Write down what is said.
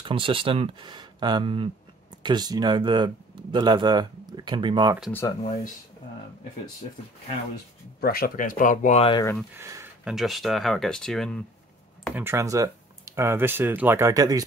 Consistent, because you know the leather can be marked in certain ways. If the cow is brushed up against barbed wire and just how it gets to you in transit. This is like, I get these.